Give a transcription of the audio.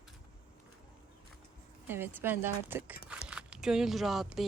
Evet, ben de artık gönül rahatlığı.